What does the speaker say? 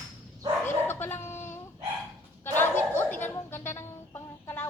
Meron ka palang kalawit. Oh, tingnan mo, ang ganda ng pangkalawit.